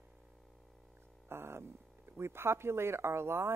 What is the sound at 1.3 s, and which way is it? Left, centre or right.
Speech, right.